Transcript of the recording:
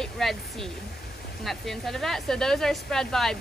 Red seed. And that's the inside of that. So those are spread by